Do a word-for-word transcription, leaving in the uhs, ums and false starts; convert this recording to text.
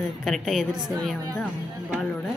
கரெக்டாக எதிர் சேவையாக வந்து அம்பாளோட.